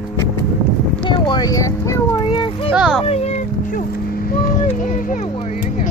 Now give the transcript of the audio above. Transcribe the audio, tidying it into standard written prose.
Here, warrior. Here, warrior. Hey, warrior. Warrior. Here, warrior. Here.